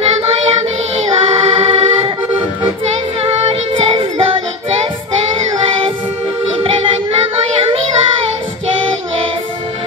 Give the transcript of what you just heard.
Moja milá, cez hory, cez doly, cez ten les, ty prevaď ma moja milá ešte dnes.